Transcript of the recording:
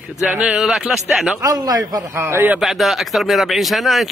يعني la classe تاعنا. الله يفرحها. هي بعد أكثر من 40 سنة.